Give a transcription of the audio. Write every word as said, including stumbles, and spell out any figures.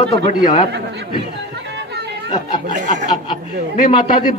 तो बढ़िया है। नहीं माता जी।